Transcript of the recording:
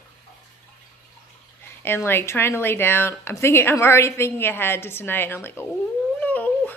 And like trying to lay down. I'm already thinking ahead to tonight, and I'm like, oh no.